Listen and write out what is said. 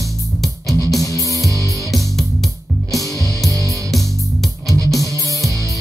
(no speech)